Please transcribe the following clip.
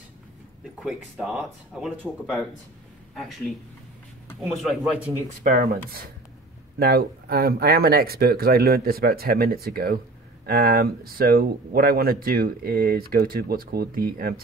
The quick start. I want to talk about actually almost like writing experiments. Now, I am an expert because I learned this about 10 minutes ago. So what I want to do is go to what's called the